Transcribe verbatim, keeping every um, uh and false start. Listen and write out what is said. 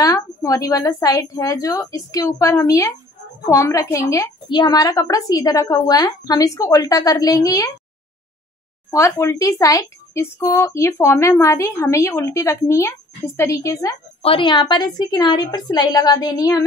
मोरी वाला साइड है जो, इसके ऊपर हम ये फॉर्म रखेंगे। ये हमारा कपड़ा सीधा रखा हुआ है, हम इसको उल्टा कर लेंगे ये, और उल्टी साइड इसको, ये फॉर्म है हमारी, हमें ये उल्टी रखनी है इस तरीके से। और यहाँ पर इसके किनारे पर सिलाई लगा देनी है हमें।